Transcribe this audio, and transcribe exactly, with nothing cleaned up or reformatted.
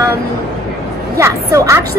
Um, yeah, so actually.